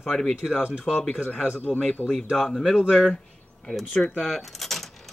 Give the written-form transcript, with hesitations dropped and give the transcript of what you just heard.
To be a 2012 because it has a little maple leaf dot in the middle there. I'd insert that.